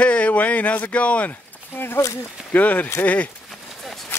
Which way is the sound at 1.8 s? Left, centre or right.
Left.